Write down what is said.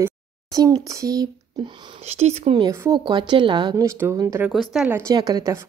Simți, știți cum e, focul acela, nu știu, îndrăgosteala aceea care te-a făcut.